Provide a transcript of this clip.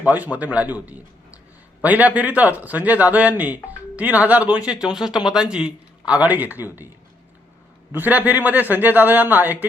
22 मते मिळाली होती. पहिल्या फेरीतच संजय जाधव यांनी 3264 मतांची आघाडी घेतली होती. दुसऱ्या फेरीमध्ये संजय जाधव यांना.